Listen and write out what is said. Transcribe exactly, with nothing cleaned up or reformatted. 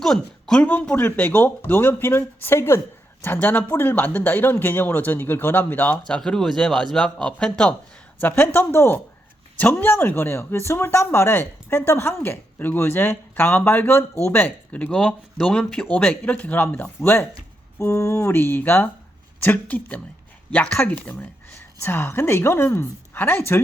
굵은 뿌리를 빼고 농연피는 세근, 잔잔한 뿌리를 만든다. 이런 개념으로 전 이걸 권합니다. 자, 그리고 이제 마지막 어, 팬텀. 자, 팬텀도 정량을 권해요. 그래서 스물딴 말에 팬텀 한 개, 그리고 이제 강한 밝은 오백, 그리고 농연피 오백 이렇게 권합니다. 왜? 뿌리가 적기 때문에, 약하기 때문에. 자, 근데 이거는 하나의 전